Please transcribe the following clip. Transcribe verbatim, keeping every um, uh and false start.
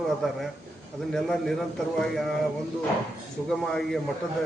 ಅದಾರ. ಅದನ್ನೆಲ್ಲ ನಿರಂತರವಾಗಿ ಆ ಒಂದು ಸುಗಮವಾಗಿ ಮಠದ.